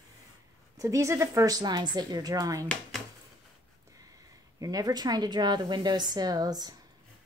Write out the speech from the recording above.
So these are the first lines that you're drawing. You're never trying to draw the windowsills.